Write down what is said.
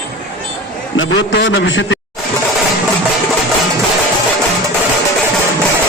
ನ ಭೂತೋ ನ ಭವಿಷ್ಯತಿ.